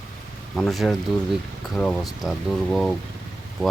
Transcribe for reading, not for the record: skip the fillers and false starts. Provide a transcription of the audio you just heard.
মানুষের দুর্ভিক্ষের অবস্থা, দুর্ভোগ।